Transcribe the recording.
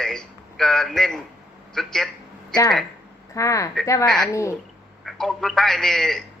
ก็เน้น07 จ้าค่ะ แต่ว่าอันนี้ โค้งสุดท้ายนี่